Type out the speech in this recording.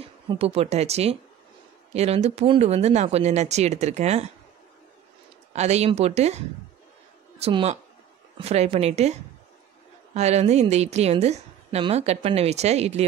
உப்பு போட்டாச்சு. இதில் வந்து பூண்டு வந்து நான் கொஞ்சம் நச்சு எடுத்திருக்கேன், அதையும் போட்டு சும்மா ஃப்ரை பண்ணிவிட்டு அதில் வந்து இந்த இட்லி வந்து நம்ம கட் பண்ண வச்ச இட்லி.